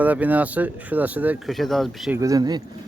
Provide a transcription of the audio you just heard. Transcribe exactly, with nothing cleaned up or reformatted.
Binası şurası da köşede az bir şey görünüyor.